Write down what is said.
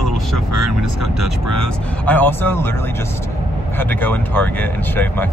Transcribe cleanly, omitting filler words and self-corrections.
A little chauffeur, and we just got Dutch Bros. I also literally just had to go in Target and shave my